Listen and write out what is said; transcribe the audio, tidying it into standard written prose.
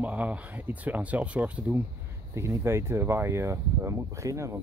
Iets aan zelfzorg te doen, dat je niet weet waar je moet beginnen. Want